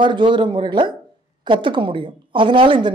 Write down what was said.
மாதிரி ஜோதிட முறைகளை கற்றுக்க முடியும். அதனால இந்த